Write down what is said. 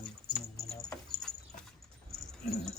มือมาแล้ว